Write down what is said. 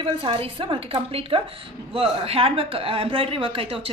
శారీస్ మనకి కంప్లీట్గా hand work, embroidery work అయితే వచ్చేస్తుంది.